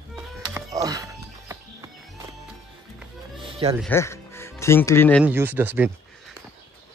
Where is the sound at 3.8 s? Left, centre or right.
Centre.